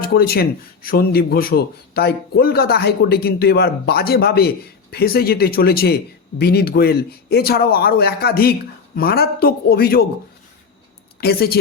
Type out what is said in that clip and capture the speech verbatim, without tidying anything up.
করেছেন সন্দীপ ঘোষও। তাই কলকাতা হাইকোর্টে কিন্তু এবার বাজেভাবে ফেসে যেতে চলেছে বিনীত গোয়েল। এছাড়াও আরও একাধিক মারাত্মক অভিযোগ এসেছে।